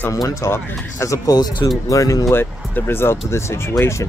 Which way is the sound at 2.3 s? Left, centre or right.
Left.